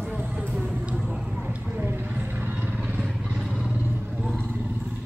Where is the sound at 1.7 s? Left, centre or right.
Right.